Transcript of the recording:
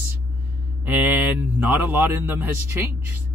And not a lot in them has changed.